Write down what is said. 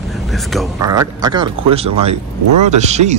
Let's go. All right, I got a question. Like, where are the sheets?